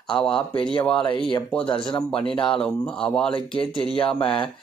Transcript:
அவ பெரியவாளை எப்போ தரிசனம் பண்ணினாலும் அவளுக்கே தெரியாம.